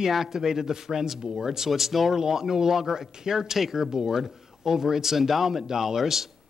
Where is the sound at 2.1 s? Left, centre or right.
Centre.